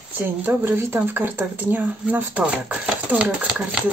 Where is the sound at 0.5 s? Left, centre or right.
Right.